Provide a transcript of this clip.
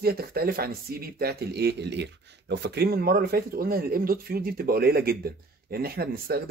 دي هتختلف عن ال Cp بتاعت الايه؟ ال air. لو فاكرين من المرة اللي فاتت قلنا ان ال m dot fuel دي بتبقى قليله جدا، لأن إحنا بنستخدم.